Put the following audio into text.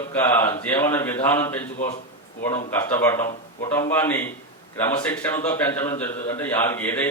యొక్క జీవన విధానం పెంచుకోవడం కష్టపడడం, కుటుంబాన్ని క్రమశిక్షణతో పెంచడం జరుగుతుంది. అంటే వాళ్ళకి ఏదైతే